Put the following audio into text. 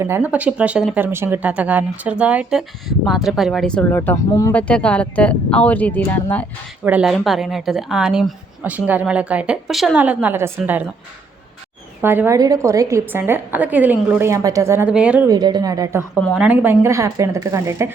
ഉണ്ടായിരുന്നു. പക്ഷേ ഇപ്രാവശ്യം അതിന് പെർമിഷൻ കിട്ടാത്ത കാരണം ചെറുതായിട്ട് മാത്രമേ പരിപാടീസ് ഉള്ളൂ കേട്ടോ. മുമ്പത്തെ കാലത്ത് ആ ഒരു രീതിയിലാണെന്ന് ഇവിടെ എല്ലാവരും പറയുന്നത് കേട്ടത്, ആനയും ശിങ്കാരിമേളമൊക്കെ ആയിട്ട്. പക്ഷെ നല്ല നല്ല രസമുണ്ടായിരുന്നു. പരിപാടിയുടെ കുറേ ക്ലിപ്സ് ഉണ്ട്, അതൊക്കെ ഇതിൽ ഇൻക്ലൂഡ് ചെയ്യാൻ പറ്റാത്ത കാരണം അത് വേറൊരു വീഡിയോ ആയിട്ട് ഞാൻ ഇടാം കേട്ടോ. അപ്പോൾ മോനാണെങ്കിൽ ഭയങ്കര ഹാപ്പിയാണ് ഇതൊക്കെ കണ്ടിട്ട്.